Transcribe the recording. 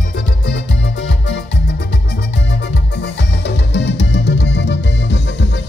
(no speech)